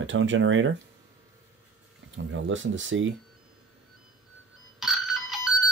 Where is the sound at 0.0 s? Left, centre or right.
Right.